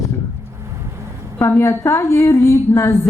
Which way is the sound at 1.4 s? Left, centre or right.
Left.